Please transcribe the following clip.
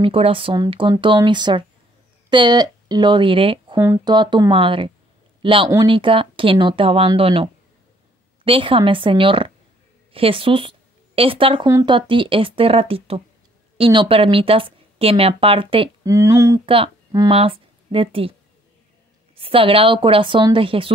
Mi corazón, con todo mi ser. Te lo diré junto a tu madre, la única que no te abandonó. Déjame, Señor Jesús, estar junto a ti este ratito y no permitas que me aparte nunca más de ti. Sagrado Corazón de Jesús.